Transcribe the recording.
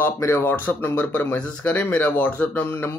आप मेरे WhatsApp number पर मैसेज करें। मेरा व्हाट्सअप नंबर।